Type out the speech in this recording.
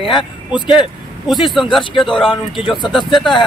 हैं, उसी संघर्ष के दौरान उनकी जो सदस्यता है।